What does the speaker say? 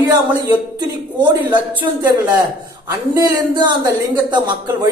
அழியாமல் எத்தனை கோடி லட்சம் தெரியல. அன்னையிலிருந்து அந்த லிங்கத்தை மக்கள்.